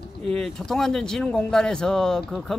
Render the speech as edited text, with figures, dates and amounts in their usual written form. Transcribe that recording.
이 교통안전진흥공단에서 그